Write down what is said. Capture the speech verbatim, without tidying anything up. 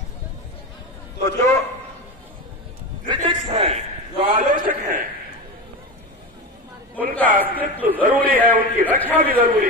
तो जो क्रिटिक्स हैं, जो आलोचक हैं, उनका अस्तित्व जरूरी है, उनकी रक्षा भी जरूरी।